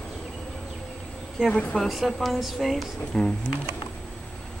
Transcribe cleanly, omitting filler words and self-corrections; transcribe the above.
Do you have a close-up on his face? Mm-hmm.